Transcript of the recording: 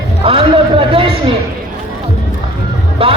ఆంధ్రప్రదేశ్ని.